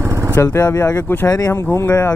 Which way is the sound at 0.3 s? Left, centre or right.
Left.